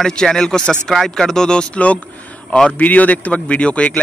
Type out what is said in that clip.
हमारे चैनल को सब्सक्राइब कर दो दोस्त लोग, और वीडियो देखते वक्त वीडियो को एक